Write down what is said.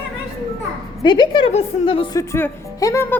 Bebek arabasında mı sütü? Hemen bak.